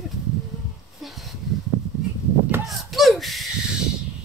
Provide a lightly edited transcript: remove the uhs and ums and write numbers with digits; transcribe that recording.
Sploosh!